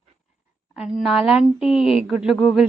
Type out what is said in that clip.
And నాలాంటి గుడ్లు గూబులు.